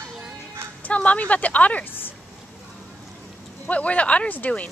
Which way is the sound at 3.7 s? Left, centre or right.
Left.